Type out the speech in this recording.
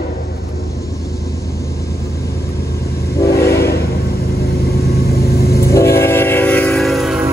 (no speech)